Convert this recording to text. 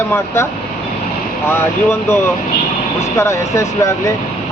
ಮಾಡ್ತಾ ಈ ಒಂದು ಮುಷ್ಕರ ಯಶಸ್ವಿ ಆಗಲಿ.